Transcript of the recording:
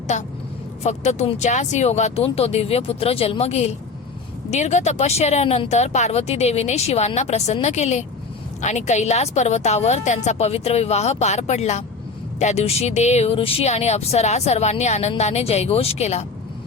फक्त तुमच्याच योगातून तो दिव्य पुत्र जन्म घेईल. दीर्घ तपश्चर्यानंतर पार्वती देवीने शिवांना प्रसन्न केले आणि कैलास पर्वतावर त्यांचा पवित्र विवाह पार पडला. त्या दिवशी देव, ऋषी आणि अप्सरा सर्वांनी आनंदाने जयघोष केला.